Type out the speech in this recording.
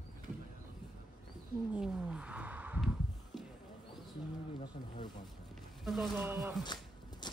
どうぞ。